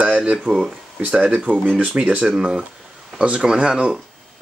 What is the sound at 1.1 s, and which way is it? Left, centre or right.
Speech, right.